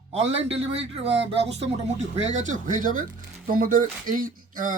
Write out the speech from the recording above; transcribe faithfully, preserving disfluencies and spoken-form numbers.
Online ডেলিভারির ব্যবস্থা মোটামুটি হয়ে গেছে, হয়ে যাবে। তোমাদের এই।